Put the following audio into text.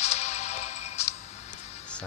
さ